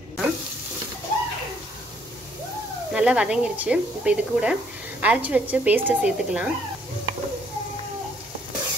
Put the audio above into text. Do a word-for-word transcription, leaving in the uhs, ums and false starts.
நல்லா வதங்கிருச்சு. இப்போ இது கூட அரைச்சி வச்ச பேஸ்ட்டை சேர்த்துக்கலாம்.